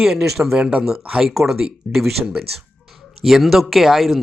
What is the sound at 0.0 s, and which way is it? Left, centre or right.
Speech, centre.